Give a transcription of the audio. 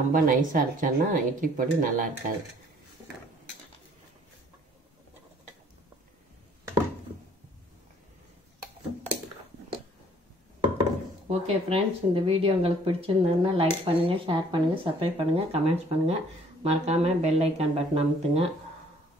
ரொம்ப நைஸாக அரைச்சோன்னா இட்லி பொடி நல்லா இருக்காது. ஓகே ஃப்ரெண்ட்ஸ், இந்த வீடியோ உங்களுக்கு பிடிச்சிருந்ததுன்னா லைக் பண்ணுங்கள், ஷேர் பண்ணுங்கள், சப்ஸ்கிரைப் பண்ணுங்கள், கமெண்ட்ஸ் பண்ணுங்கள். மறக்காமல் bell icon button அமுத்துங்க.